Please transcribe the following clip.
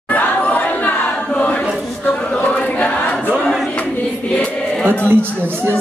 Отлично, все.